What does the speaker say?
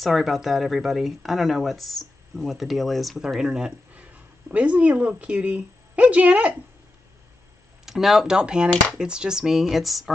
Sorry about that, everybody. I don't know what the deal is with our internet. Isn't he a little cutie? Hey, Janet. No, don't panic. It's just me. It's